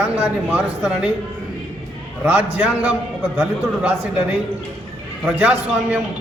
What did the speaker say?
రాజ్యాంగాన్ని మారుస్తానని, రాజ్యాంగం ఒక దళితుడు రాసిండని, ప్రజాస్వామ్యం.